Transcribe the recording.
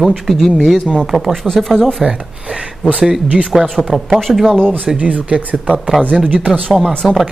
Vão te pedir mesmo uma proposta, você faz a oferta. Você diz qual é a sua proposta de valor, você diz o que é que você está trazendo de transformação para